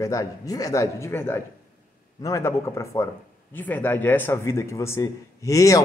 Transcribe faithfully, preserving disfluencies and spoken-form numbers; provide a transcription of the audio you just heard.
Verdade, de verdade, de verdade. Não é da boca para fora. De verdade, é essa vida que você realmente